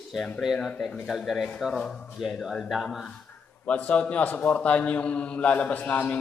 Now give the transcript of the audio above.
Siyempre, technical director, oh, Jedo Aldama. Watch out nyo, supportahan nyo yung lalabas naming